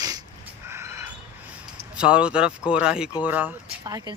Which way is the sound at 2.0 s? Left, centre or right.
Centre.